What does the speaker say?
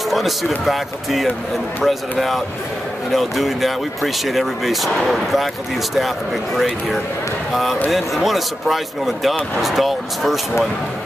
It's fun to see the faculty and the president out, you know, doing that. We appreciate everybody's support. The faculty and staff have been great here. And then the one that surprised me on the dunk was Dalton's first one.